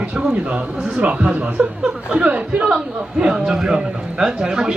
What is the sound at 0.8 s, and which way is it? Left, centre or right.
A woman's voice, centre.